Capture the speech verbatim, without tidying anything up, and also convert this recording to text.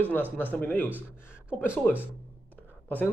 Nas, nas thumbnails são pessoas fazendo.